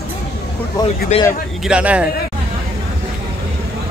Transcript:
Football गिराना है।